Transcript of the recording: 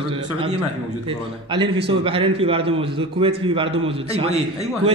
السعودية ما في موجود كورونا. الحين في سوي بحرين في برضه موجود، الكويت في برضه موجود. أيوه.